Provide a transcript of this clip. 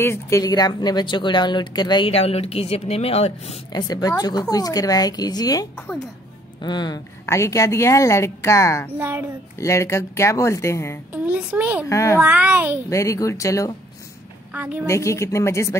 Please Telegram अपने बच्चों को डाउनलोड करवाइए, डाउनलोड कीजिए अपने में और ऐसे बच्चों को क्विज करवाया कीजिए खुद। आगे क्या दिया है? लड़का। लड़का क्या बोलते हैं इंग्लिश में? हाँ। Boy. Very good. चलो आगे देखिए कितने मजे से।